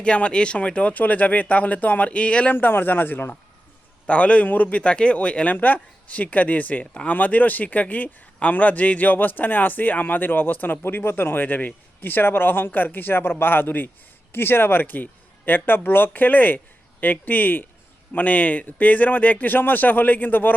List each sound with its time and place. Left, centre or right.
0.0 s speech: left
4.0 s a man's voice: left
5.5 s speech: left